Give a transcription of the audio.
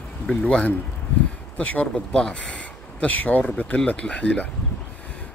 بالوهن، تشعر بالضعف، تشعر بقلة الحيلة.